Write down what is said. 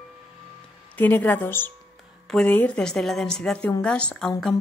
Tiene grados. Puede ir desde la densidad de un gas a un campo.